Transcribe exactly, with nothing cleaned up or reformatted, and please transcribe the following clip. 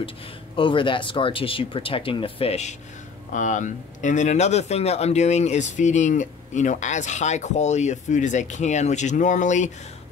Over that scar tissue protecting the fish. Um, and then another thing that I'm doing is feeding, you know, as high quality of food as I can, which is normally